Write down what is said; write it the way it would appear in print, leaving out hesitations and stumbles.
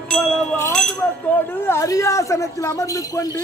இவ்வளவு ஆர்வத்தோடு அரியாசனத்தில் அமர்ந்து கொண்டு.